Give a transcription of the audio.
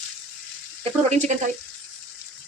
ఎప్పుడు routine chicken curry.